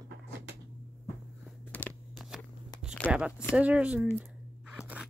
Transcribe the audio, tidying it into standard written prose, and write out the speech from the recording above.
Just grab out the scissors and.